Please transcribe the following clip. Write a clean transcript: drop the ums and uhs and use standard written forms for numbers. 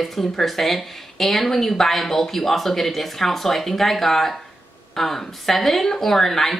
15%, and when you buy in bulk, you also get a discount. So I think I got 7 or 9